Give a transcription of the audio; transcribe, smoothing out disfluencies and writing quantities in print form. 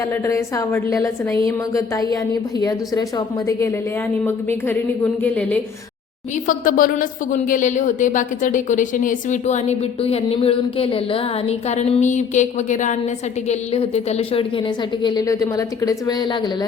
त्याला ड्रेस आवडलेलाच नाही. मग ताई आणि भैया दुसऱ्या शॉपमध्ये गेलेले आणि मग मी घरी निघून गेलेले. मी फक्त बलूनच फुगून गेलेले होते. बाकीचं डेकोरेशन हे स्वीटू आणि बिट्टू यांनी मिळून केलेलं. आणि कारण मी केक वगैरे आणण्यासाठी गेलेले होते, त्याला शर्ट घेण्यासाठी गेलेले होते, मला तिकडेच वेळ लागलेला.